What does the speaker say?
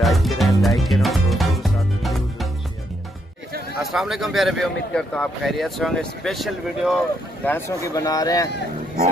Subscribe करें, like करें और दोस्तों के साथ वीडियो शेयर करें। अस्सलाम वालेकुम प्यारे भाई, उम्मीद करता हूँ आप खैरियत से होंगे। स्पेशल वीडियो भैंसों की बना रहे हैं।